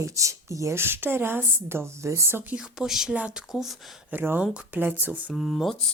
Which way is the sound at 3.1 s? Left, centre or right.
Right.